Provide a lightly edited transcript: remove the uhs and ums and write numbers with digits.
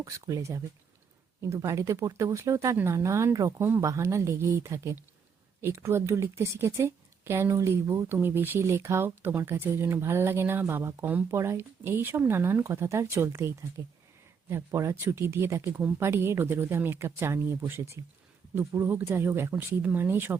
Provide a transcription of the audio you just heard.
স্কুলে যাবে। কিন্তু বাড়িতে পড়তে বসলেও তার নানান রকম বাহানা লেগেই থাকে। একটু আধটু লিখতে শিখেছে, কেন লিখবো, তুমি বেশি লেখাও, তোমার কাছে ওই জন্য ভাল লাগে না, বাবা কম পড়ায়, এই সব নানান কথা তার চলতেই থাকে। যাক, পড়ার ছুটি দিয়ে তাকে ঘুম পাড়িয়ে রোদে রোদে আমি এক কাপ চা নিয়ে বসেছি। দুপুর হোক যাই হোক, এখন শীত মানেই সব।